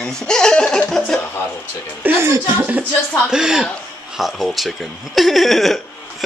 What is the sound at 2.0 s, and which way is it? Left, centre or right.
Speech, right.